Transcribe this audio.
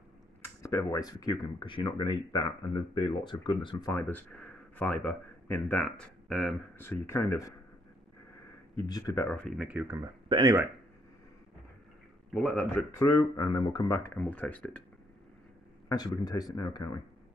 It's a bit of a waste for cucumber because you're not going to eat that, and there'll be lots of goodness and fibre in that. So you'd just be better off eating the cucumber. But anyway, we'll let that drip through and then we'll come back and we'll taste it. Actually, we can taste it now, can't we?